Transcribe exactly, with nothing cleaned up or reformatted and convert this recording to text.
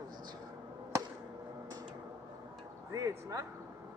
Zidš, na?